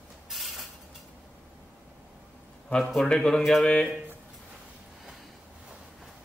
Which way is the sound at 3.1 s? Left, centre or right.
Centre.